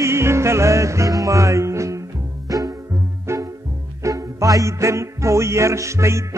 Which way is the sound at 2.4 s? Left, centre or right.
Right.